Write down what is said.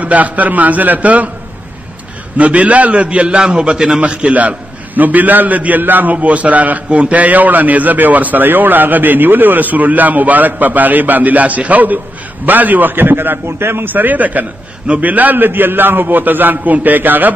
د اختر مانځه له ته، نو بلال رضی الله عنه به ترېنه مخکې لاړ. نو بلال رضی الله عنه به ورسره هغه کونټی یوړه، نیزه به یې ورسره یوړه، هغه به یې نیولې، رسول الله مبارک په هغې باندې لاس ایښودی. بعضې وخت کې لکه دا کونټی موږ سره ده که نه، نو بلال رضی الله عنه به ورته ځان کونټی که هغه.